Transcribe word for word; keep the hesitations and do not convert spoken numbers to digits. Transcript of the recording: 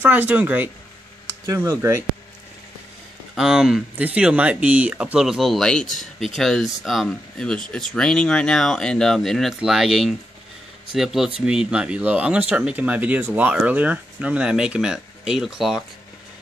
Fry's doing great. Doing real great. Um, this video might be uploaded a little late because, um, it was it's raining right now and, um, the internet's lagging, so the upload speed might be low. I'm gonna start making my videos a lot earlier. Normally I make them at eight o'clock.